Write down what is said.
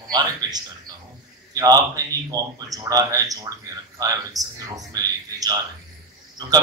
मुबारक पेश करता हूँ कि आपने ही कौम को जोड़ा है, जोड़ के रखा है और एक सही रुख में लेके जा रहे हैं। जो।